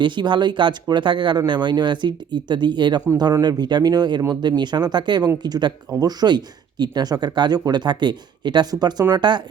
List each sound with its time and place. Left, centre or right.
0.0 s speech: right
9.1 s speech: right